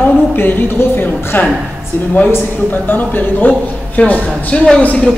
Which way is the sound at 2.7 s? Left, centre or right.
Left.